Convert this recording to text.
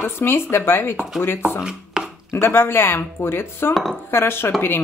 Смесь добавить курицу. Добавляем курицу, хорошо перемешиваем.